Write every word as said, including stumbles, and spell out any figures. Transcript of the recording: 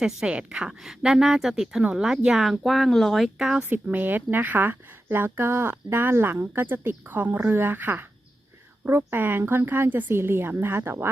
เศษๆค่ะ ด้านหน้าจะติดถนนลาดยางกว้าง หนึ่งร้อยเก้าสิบ เมตรนะคะ แล้วก็ด้านหลังก็จะติดคลองเรือค่ะ รูปแปลงค่อนข้างจะสี่เหลี่ยมนะคะ แต่ว่า